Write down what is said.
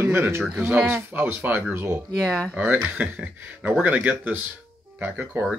In miniature, because I was 5 years old. Yeah. All right. Now we're going to get this pack of cards.